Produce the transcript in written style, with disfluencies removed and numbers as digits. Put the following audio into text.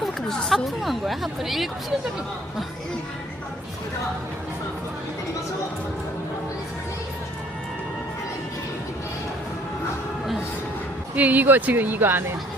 밖에 못 씻어. 하품한 거야? 하품. 7시간밖에. 이거 지금 이거 안 해요.